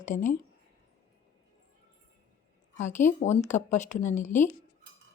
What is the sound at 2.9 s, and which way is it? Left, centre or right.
Speech, left.